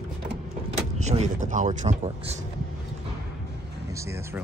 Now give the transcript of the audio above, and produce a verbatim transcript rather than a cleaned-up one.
Show you that the power trunk works. You can see this really.